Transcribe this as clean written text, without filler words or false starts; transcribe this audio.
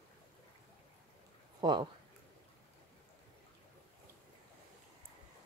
Whoa.